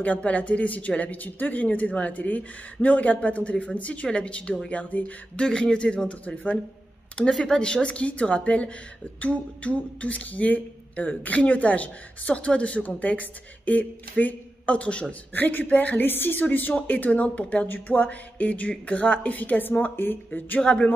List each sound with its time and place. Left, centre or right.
0.0 s speech: left
5.4 s speech: centre
7.3 s speech: centre
15.3 s speech: left
20.6 s speech: centre